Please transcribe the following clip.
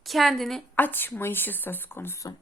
Kendini açmayışı söz konusu.